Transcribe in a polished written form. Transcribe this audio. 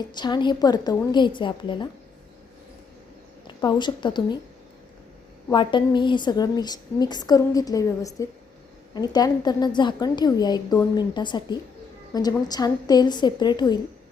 छान हे परतवून घ्यायचं आहे आपल्याला. तर पाहू शकता तुम्ही, वाटण मी हे सगळं मिक्स करून घेतलं आहे व्यवस्थित. आणि त्यानंतरनं झाकण ठेवूया 1-2 मिनटासाठी, म्हणजे मग छान तेल सेपरेट होईल.